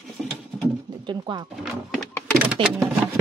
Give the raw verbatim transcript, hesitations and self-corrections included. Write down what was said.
เดี๋ยวจนกว่า จะเต็มนะคะ